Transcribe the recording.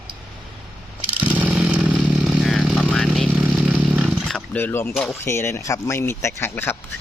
ประมาณนี้ นะครับโดยรวมก็โอเคเลยนะครับ ไม่มีแตกหักนะครับ